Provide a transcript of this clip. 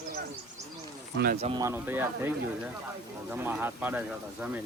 અને જમવાનું તૈયાર થઈ ગયું છે, તો જમવા હાથ પાડે છે, તો જમી.